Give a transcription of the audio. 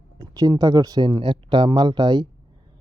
চিন্তা করছেন একটা মালটাই।